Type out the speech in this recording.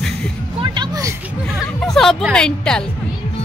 ସବୁ ମେଣ୍ଟାଲ।